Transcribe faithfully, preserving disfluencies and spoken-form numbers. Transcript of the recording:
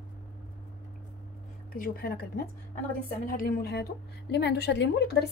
كتجيو بحال هكا البنات. أنا غادي نستعمل هاد les moules هادو، اللي ما عندوش هاد les moules يقدر.